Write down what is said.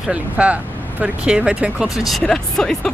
Pra limpar, porque vai ter um encontro de gerações no